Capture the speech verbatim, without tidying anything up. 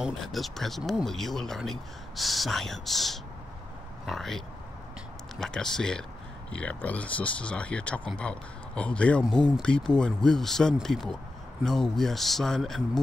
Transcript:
At this present moment. You are learning science. All right. Like I said, you got brothers and sisters out here talking about, oh, they are moon people and we're the sun people. No, we are sun and moon.